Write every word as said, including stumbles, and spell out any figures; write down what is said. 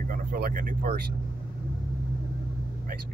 You're gonna feel like a new person. Makes me